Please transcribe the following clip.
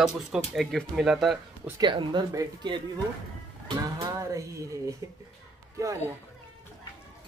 तब उसको एक गिफ्ट मिला था, उसके अंदर बैठ के अभी वो नहा रही है। क्यों आलिया?